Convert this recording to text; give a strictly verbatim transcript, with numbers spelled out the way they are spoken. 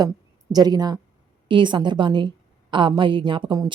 జరిగిన ఈ సందర్భాన్ని ఆ అమ్మాయి జ్ఞాపకం.